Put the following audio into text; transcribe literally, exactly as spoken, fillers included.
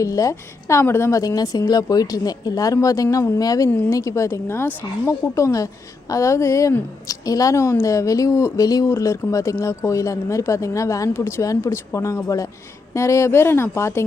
இல்லை, நான் மட்டும் தான் பார்த்தீங்கன்னா சிங்கிளாக போயிட்டுருந்தேன். எல்லோரும் பார்த்தீங்கன்னா உண்மையாகவே இன்றைக்கி பார்த்தீங்கன்னா செம்ம கூட்டங்க. அதாவது எல்லோரும் இந்த வெளியூ வெளியூரில் இருக்கும் பார்த்தீங்களா கோயில், அந்த மாதிரி பார்த்தீங்கன்னா வேன் பிடிச்சி வேன் பிடிச்சி போனாங்க போல். நிறைய பேரை நான் பார்த்தேன்.